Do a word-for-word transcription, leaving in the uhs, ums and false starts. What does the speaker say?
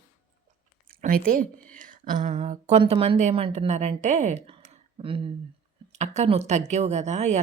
అయితే కొంతమంది ఏమంటున్నారంటే, అక్క నువ్వు తగ్గావు కదా.